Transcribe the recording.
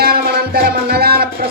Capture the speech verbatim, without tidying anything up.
అనంతరం అన్నదాన.